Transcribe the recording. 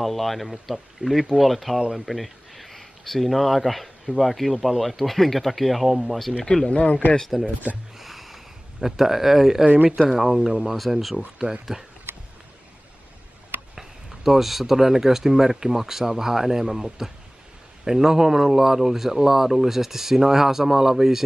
Samanlainen, mutta yli puolet halvempi, niin siinä on aika hyvä kilpailuetu, minkä takia hommaisin. Ja kyllä nämä on kestänyt, että ei mitään ongelmaa sen suhteen, että toisessa todennäköisesti merkki maksaa vähän enemmän, mutta en ole huomannut laadullisesti. Siinä on ihan samalla viisiin.